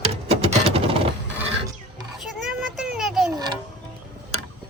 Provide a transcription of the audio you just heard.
সুন্দর মতন নেড়ে নিব।